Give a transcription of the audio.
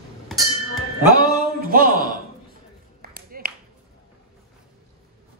Round 1.